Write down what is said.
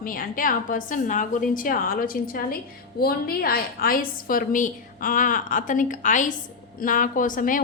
మీ అంటే ఆ పర్సన్ నా గురించి ఆలోచించాలి. Only eyes for me, అతనికి ఐస్ నా కోసమే.